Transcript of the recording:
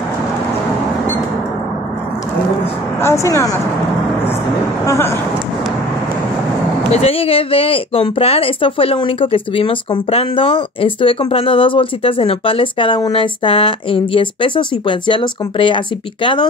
Así nada más. Ajá. Pues ya llegué de comprar, esto fue lo único que estuvimos comprando. Estuve comprando dos bolsitas de nopales, cada una está en 10 pesos y pues ya los compré así picados.